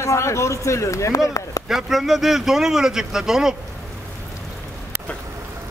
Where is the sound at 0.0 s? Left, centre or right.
Left.